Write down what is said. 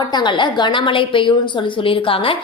மாவட்டங்கள்ல கனமழை பெய்யும்னு சொல்லியிருக்காங்க.